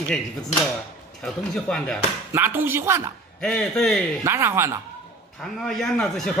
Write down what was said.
你不知道啊，挑东西换的。拿东西换的。哎，对。拿啥换的？糖啊、烟啊这些。